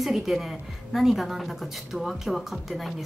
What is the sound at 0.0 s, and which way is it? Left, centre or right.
A woman's voice, centre.